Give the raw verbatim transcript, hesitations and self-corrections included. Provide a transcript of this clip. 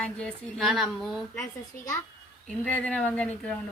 நான் ஜெசி. நான் அம்மு. நான் சஸ்விகா. இன்றைய தினம் வந்து நிற்கிறோம்.